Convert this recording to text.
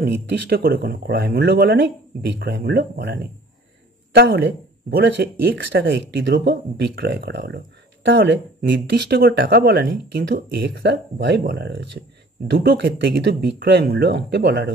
নির্দিষ্ট করে কোনো ক্রয় মূল্য বলা নেই, বিক্রয় মূল্য বলা নেই। তাহলে বলেছে এক্স টাকা একটি দ্রব্য বিক্রয় করা হলো, তাহলে নির্দিষ্ট করে টাকা বলা নেই, কিন্তু এক্স আর ওয়াই বলা রয়েছে। দুটো ক্ষেত্রে কিন্তু বিক্রয় মূল্য অঙ্কে বলা রয়েছে।